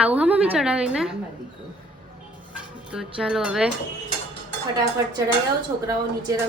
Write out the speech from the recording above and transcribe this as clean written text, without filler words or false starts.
આવું હા મમ્મી, ચડાવીને. તો ચાલો હવે ફટાફટ ચડાવી આવો, છોકરાઓ નીચે.